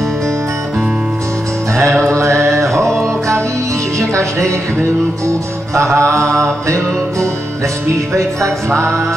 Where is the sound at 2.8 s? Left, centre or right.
Centre.